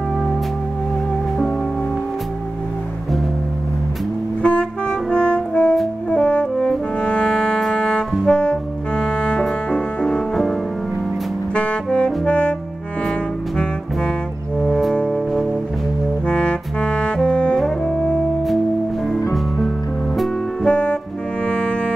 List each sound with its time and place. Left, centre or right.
4.4 s music: centre
8.3 s clarinet: centre
9.4 s music: centre
11.5 s saxophone: centre
15.0 s music: centre
17.6 s saxophone: centre
20.6 s music: centre